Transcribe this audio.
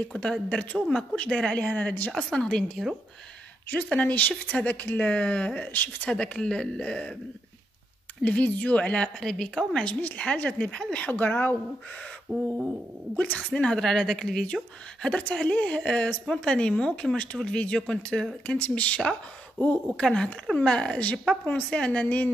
كنت درتو ما كنتش دايرة عليها أنا déjà أصلا غادي نديرو، juste انني شفت هذاك الفيديو على ريبيكا وما عجبنيش الحال، جاتني بحال الحقره وقلت خصني نهضر على داك الفيديو. هضرت عليه spontanément كما شفتوا في الفيديو، كنت كنتمشى وكنهضر، ما j'ai pas pensé انني.